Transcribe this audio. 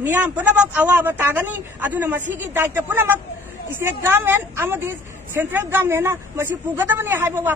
ꯃꯤꯌꯥꯝ ꯄꯨꯝꯅꯃꯛ ꯑꯋꯥꯕ ꯇꯥꯒꯅꯤ। ꯑꯗꯨꯅ ꯃꯁꯤꯒꯤ ꯗꯥꯏꯇ ꯄꯨꯝꯅꯃꯛ ꯁ꯭ꯇꯦꯠ ꯒꯚꯔꯟꯃꯦꯟꯠ ꯑꯃꯗꯤ ꯁꯦꯟꯇ꯭ꯔꯦꯜ ꯒꯚꯔꯟꯃꯦꯟꯠꯅ ꯃꯁꯤ ꯄꯨꯒꯗꯕꯅꯤ ꯍꯥꯏꯕ।